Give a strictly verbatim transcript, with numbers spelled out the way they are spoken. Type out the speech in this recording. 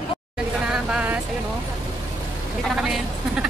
Nandito na ang bus. Ayun o. Dito na kami.